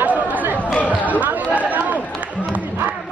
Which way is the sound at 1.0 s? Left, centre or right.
Right.